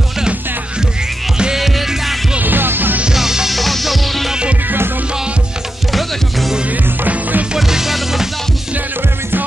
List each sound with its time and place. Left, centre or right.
1.6 s music: centre
2.4 s music: right
3.1 s music: centre
5.9 s music: centre
7.1 s music: right
7.5 s music: centre